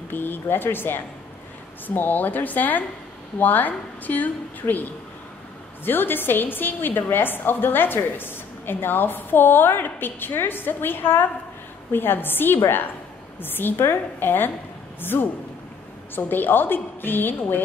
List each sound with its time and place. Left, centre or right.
0.1 s a woman's voice: left
5.9 s a woman's voice: left